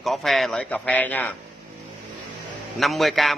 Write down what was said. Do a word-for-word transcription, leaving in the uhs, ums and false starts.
Có phe lấy cà phê nha. năm mươi k.